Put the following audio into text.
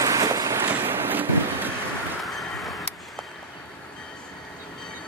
(no speech)